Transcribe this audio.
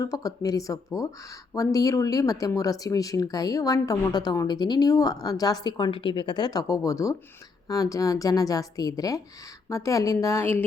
ಸ್ವಲ್ಪ ಕೊತ್ತಂಬರಿ ಸೊಪ್ಪು, ಒಂದು ಈರುಳ್ಳಿ ಮತ್ತು 3 ಹಸಿಮೆಣ್ಸಿನ್ಕಾಯಿ, 1 ಟೊಮೊಟೊ ತೊಗೊಂಡಿದ್ದೀನಿ. ನೀವು ಜಾಸ್ತಿ ಕ್ವಾಂಟಿಟಿ ಬೇಕಾದರೆ ತೊಗೋಬೋದು, ಜನ ಜಾಸ್ತಿ ಇದ್ದರೆ. ಮತ್ತು ಅಲ್ಲಿಂದ ಇಲ್ಲಿ.